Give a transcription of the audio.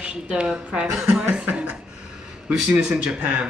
The private parts. We've seen this in Japan.